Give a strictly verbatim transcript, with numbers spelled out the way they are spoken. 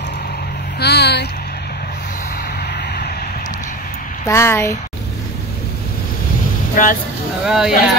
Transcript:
Hi. Bye. Raz. Oh yeah.